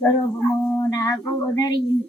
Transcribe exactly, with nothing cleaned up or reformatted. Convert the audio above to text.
స్వరూపము నాకు ధరించి.